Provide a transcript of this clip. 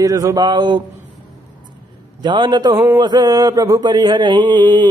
सुबाहु। जानत हूँ अस प्रभु परिहरही।